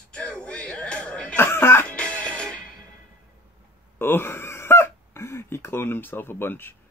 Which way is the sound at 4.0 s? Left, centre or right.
Left.